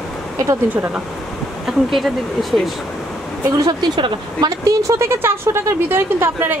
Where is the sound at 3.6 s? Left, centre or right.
Right.